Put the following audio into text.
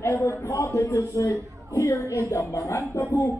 Ever competition here in the Mangantapu